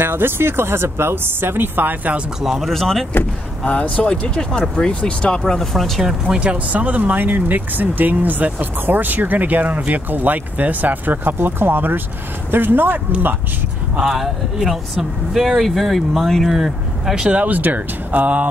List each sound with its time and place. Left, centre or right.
0.0 s speech: right
2.4 s speech: centre
3.6 s speech: left
3.9 s speech: centre
6.0 s speech: centre; by 13.0 s right
13.9 s speech: centre
17.1 s speech: centre
17.4 s speech: right